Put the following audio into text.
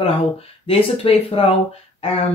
Vrouw. Deze twee vrouwen.